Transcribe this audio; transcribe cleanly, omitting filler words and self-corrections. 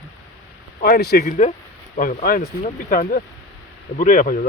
Aynı şekilde bakın aynısından bir tane de buraya yapacağız.